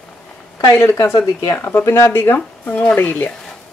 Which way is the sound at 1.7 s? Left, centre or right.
Left.